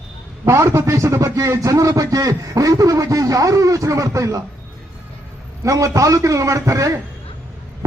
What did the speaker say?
ಭಾರತ ದೇಶದ ಬಗ್ಗೆ, ಜನರ ಬಗ್ಗೆ, ರೈತರ ಬಗ್ಗೆ ಯಾರೂ ಯೋಚನೆ ಮಾಡ್ತಾ ಇಲ್ಲ. ನಮ್ಮ ತಾಲೂಕಿನಲ್ಲಿ ಮಾಡ್ತಾರೆ.